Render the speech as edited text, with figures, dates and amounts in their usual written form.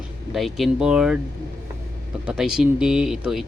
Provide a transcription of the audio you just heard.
Daikin board, pagpatay sindi, ito.